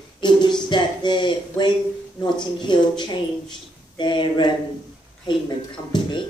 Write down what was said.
It was that when Notting Hill changed their payment company.